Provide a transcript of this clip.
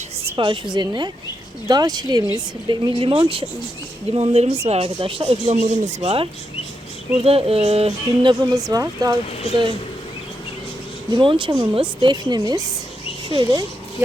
Sipariş üzerine. Dağ çileğimiz, limonlarımız var arkadaşlar. Ihlamurumuz var. Burada hünnabımız var. Burada limon çamımız, defnemiz. Şöyle.